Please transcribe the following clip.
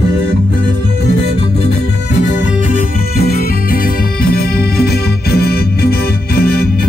(no speech)